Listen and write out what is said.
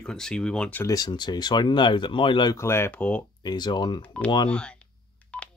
Frequency we want to listen to. So I know that my local airport is on 1.